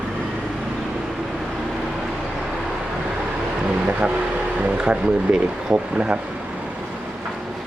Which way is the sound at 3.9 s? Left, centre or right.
Centre.